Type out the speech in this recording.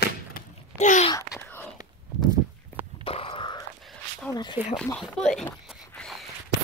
That one actually hurt my foot.